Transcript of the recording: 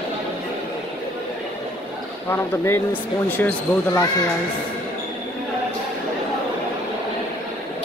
One of the main sponsors, Both the Lakhe guys.